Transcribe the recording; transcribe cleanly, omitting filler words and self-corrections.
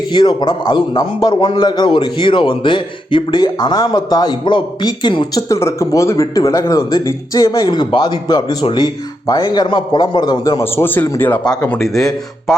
Hero படம், அதுவும் number 1ல இருக்கிற ஒரு ஹீரோ வந்து இப்படி அனாமத்தா இவ்வளோ பீக்கின் உச்சத்தில் இருக்கும்போது விட்டு விலகிறது வந்து நிச்சயமாக எங்களுக்கு பாதிப்பு அப்படின்னு சொல்லி பயங்கரமாக புலம்புறதை வந்து நம்ம சோசியல் மீடியாவில் பார்க்க முடியுது.